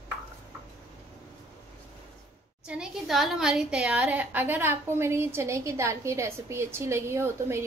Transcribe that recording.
चने की दाल हमारी तैयार है। अगर आपको मेरी चने की दाल की रेसिपी अच्छी लगी हो तो मेरी